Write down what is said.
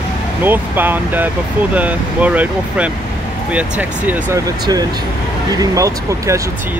Northbound before the Moore Road off-ramp, where a taxi is overturned, leaving multiple casualties.